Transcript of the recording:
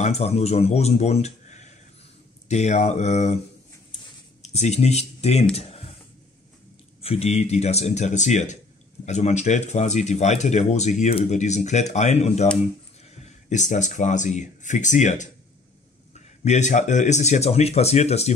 Einfach nur so ein Hosenbund, der sich nicht dehnt, für die, die das interessiert. Also man stellt quasi die Weite der Hose hier über diesen Klett ein und dann ist das quasi fixiert. Mir ist es jetzt auch nicht passiert, dass die